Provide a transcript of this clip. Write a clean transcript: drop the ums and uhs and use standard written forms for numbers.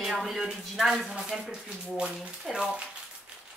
Quelli originali sono sempre più buoni, però.